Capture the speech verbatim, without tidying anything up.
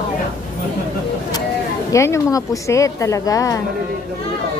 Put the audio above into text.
Yan yung mga pusit talaga.